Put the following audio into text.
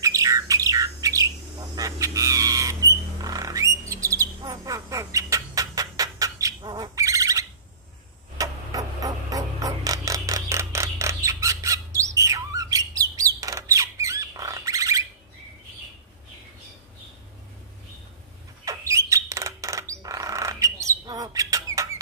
(no speech)